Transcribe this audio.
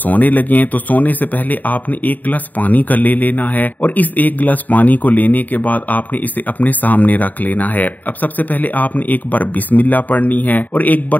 सोने लगे हैं तो सोने से पहले आपने एक गिलास पानी का ले लेना है और इस एक गिलास पानी को लेने के बाद आपने इसे अपने सामने रख लेना है। अब सबसे पहले आपने एक बार बिस्मिल्लाह पढ़नी है और एक बार।